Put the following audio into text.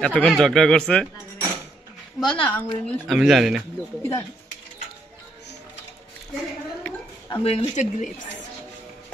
এতক্ষণ ঝগড়া করছে। বল না আঙ্গুর ইংলিশ। আমি জানি না। কি জানি? আঙ্গুর ইংলিশটা গ্রেপস।